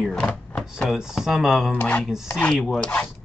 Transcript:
So that some of them, like you can see what's.